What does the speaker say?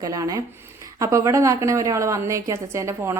അപ്പോൾ ഇവിടെ ഇതാക്കണ ഒരാൾ വന്നേക്ക് അച്ഛന്റെ ഫോൺ.